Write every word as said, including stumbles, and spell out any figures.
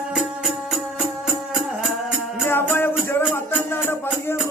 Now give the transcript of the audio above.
మీ అబ్బాయికు జ్వరం వస్తుందట పదిహేను.